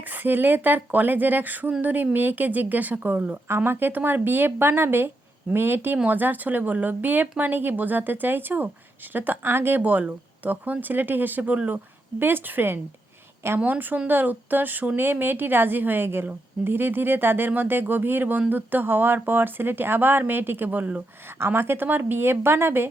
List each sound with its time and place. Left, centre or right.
0.0 s a woman's voice: right